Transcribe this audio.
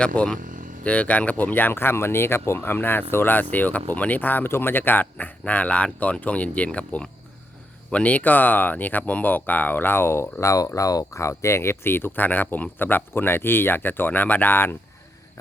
ครับผมเจอกันครับผมยามค่ำวันนี้ครับผมอำนาจโซลาร์เซลล์ครับผมวันนี้พามาชมบรรยากาศนะหน้าร้านตอนช่วงเย็นๆครับผม วันนี้ก็นี่ครับผมบอกกล่าวเล่าข่าวแจ้ง FC ทุกท่านนะครับผมสำหรับคนไหนที่อยากจะเจาะน้ำบาดาล